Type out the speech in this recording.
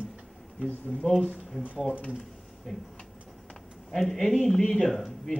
Is the most important thing. And any leader, we